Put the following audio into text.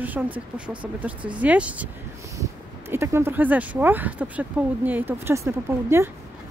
Towarzyszących poszło sobie też coś zjeść. I tak nam trochę zeszło, to przedpołudnie i to wczesne popołudnie.